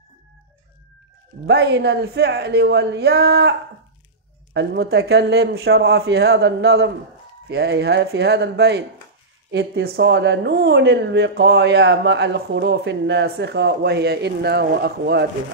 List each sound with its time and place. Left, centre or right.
1.5 s a man's voice: right
4.6 s a man's voice: right